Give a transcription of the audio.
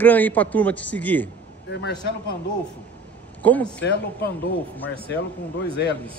Aí pra turma te seguir. É Marcelo Pandolfo. Como? Marcelo Pandolfo, Marcelo com dois L's.